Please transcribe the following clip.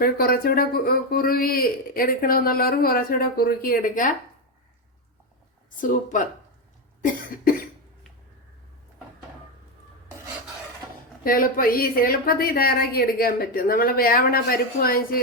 ഇപ്പോൾ കുറച്ചുകൂടെ കുറുവി എടുക്കണമെന്നുള്ളവർ കുറച്ചുകൂടെ കുറുക്കി എടുക്കുക. സൂപ്പർ. എളുപ്പത്തിൽ തയ്യാറാക്കി എടുക്കാൻ പറ്റും. നമ്മൾ വേവണ പരിപ്പ് വാങ്ങിച്ച്.